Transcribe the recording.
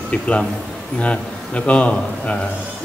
10 ลำนะฮะแล้วก็